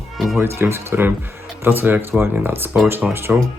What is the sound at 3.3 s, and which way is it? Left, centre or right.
Speech, centre.